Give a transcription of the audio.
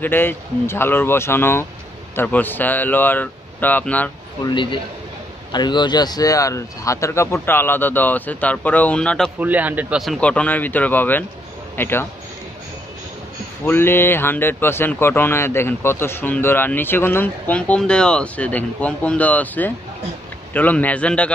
ঝালর বসানো, তারপর সালোয়ারটা আপনার ফুললি আর গজ আছে, আর হাতের কাপড়টা আলাদা দেওয়া আছে। তারপরে ওড়নাটা ফুললি 100% কটনের ভিতরে পাবেন। এটা ফুললি 100% কটনে, দেখেন কত সুন্দর। আর নিচে কিন্তু পমপম দেওয়া আছে, দেখেন পমপম দেওয়া আছে। এটা হলো ম্যাজেন্টা।